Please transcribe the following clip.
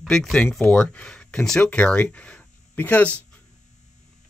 Big thing for concealed carry, because